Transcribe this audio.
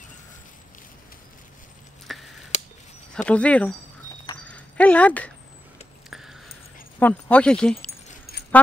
Θα το δείρω. Έλα, άντε. Λοιπόν, όχι εκεί.